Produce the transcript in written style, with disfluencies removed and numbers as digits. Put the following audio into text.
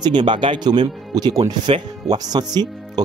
Gen bagay ke ou menm ou te konn fè, w ap santi.